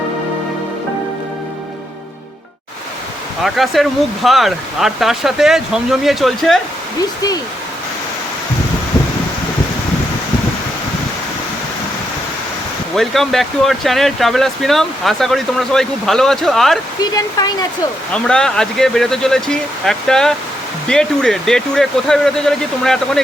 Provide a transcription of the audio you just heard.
আকাশের মুখ ভার, আর তার সাথে ঝমঝমিয়ে চলছে বৃষ্টি। Welcome back to our channel Travellers Phenom. আশা করি তোমরা সবাই খুব ভালো আছো আর fit and fine আছো। আমরা আজকে বেরোতে চলেছি একটা ডে ট্যুরে। ডে ট্যুরে কোথায় বেরোতে চলেছি তোমরা এতক্ষণে